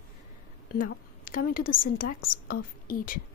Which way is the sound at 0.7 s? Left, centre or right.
Left.